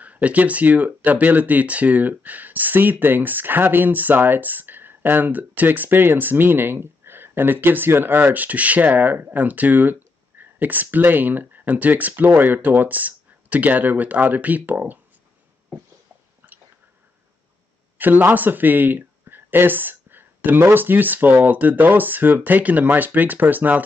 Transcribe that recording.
It gives you the ability to see things, have insights, and to experience meaning. And it gives you an urge to share and to explain and to explore your thoughts together with other people. Philosophy is the most useful to those who have taken the Myers-Briggs Personality